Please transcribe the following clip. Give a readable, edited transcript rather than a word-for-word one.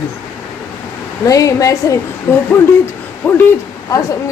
नहीं, मैं ऐसे नहीं, "ओ, पंडित पंडित" असं।